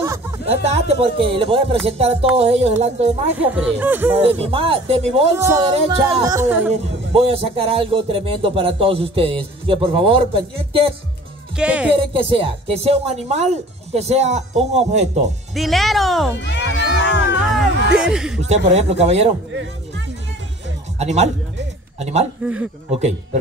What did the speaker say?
Andate, porque les voy a presentar a todos ellos el acto de magia, hombre. De mi bolsa derecha voy a sacar algo tremendo para todos ustedes. Que por favor, pendientes. ¿Qué quieren que sea? ¿Que sea un animal o que sea un objeto? ¡Dinero! Animal. Usted, por ejemplo, caballero. ¿Animal? ¿Animal? Ok.